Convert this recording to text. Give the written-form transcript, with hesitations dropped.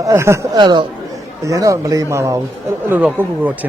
အဲ့တော့အရင်တော့မလိမ္မာပါဘူး။အဲ့လိုတော့ကိုကိုကိုတော့ထင်။